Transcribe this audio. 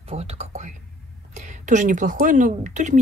Вот какой. Тоже неплохой, но то ли